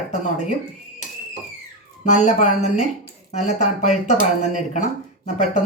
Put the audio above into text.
പെട്ടെന്ന് ഉടയും. നല്ല പഴം തന്നെ, നല്ല പഴുത്ത പഴം തന്നെ എടുക്കണം. എന്നാൽ പെട്ടെന്ന്.